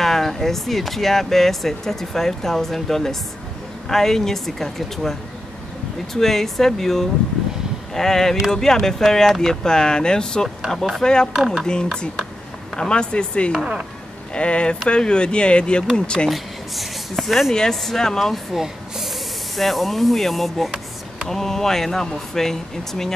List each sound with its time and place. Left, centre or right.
0.0 s speech: centre
6.1 s speech: centre
11.6 s speech: centre
16.3 s speech: centre